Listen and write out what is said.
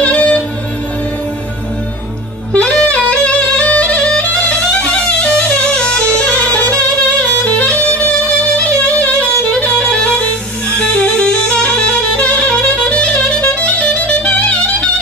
(no speech)